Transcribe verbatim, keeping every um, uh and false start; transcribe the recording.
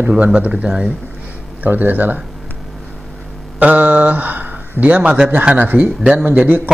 Duluan Badruddin Al-Aini kalau tidak salah. Uh, dia mazhabnya Hanafi dan menjadi.